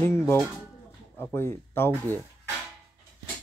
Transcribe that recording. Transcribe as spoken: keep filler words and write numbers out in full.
ꯃꯃꯤꯡꯐꯥꯎ ꯑꯩꯈꯣꯏ ꯇꯥꯍꯧꯗꯦ꯫